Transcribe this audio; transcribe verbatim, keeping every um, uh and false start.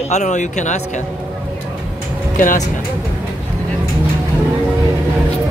I don't know, you can ask her. You can ask her.